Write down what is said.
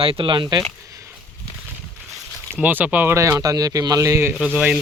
రైతులు అంటే మోసపోవడే అని చెప్పి మళ్ళీ రుజువైంది.